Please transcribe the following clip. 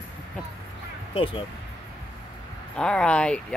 Close enough. All right.